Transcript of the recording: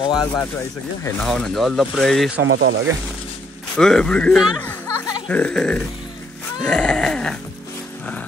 बवाल बाटो आइसक्यो, हेर्न आउनुहुन्छ। अहिले त पुरै समतल हो क्या।